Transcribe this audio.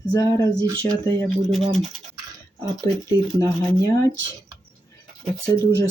Зараз, дівчата, я буду вам апетит наганять. Оце дуже.